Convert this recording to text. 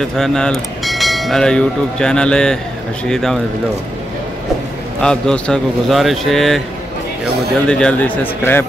Channel, मेरा YouTube channel है Rashid Ahmad vlog. आप दोस्तों को गुजारिश है कि वो जल्दी जल्दी सब्सक्राइब।